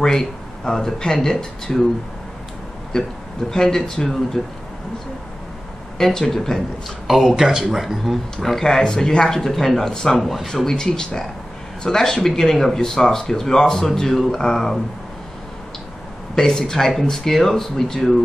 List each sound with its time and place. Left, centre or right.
0.0 s speech: centre
2.9 s speech: centre
4.4 s speech: centre
5.9 s speech: centre
7.1 s speech: centre
8.5 s speech: centre
10.5 s speech: centre
16.3 s speech: centre